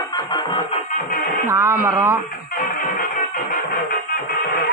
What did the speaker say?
நாமரம்.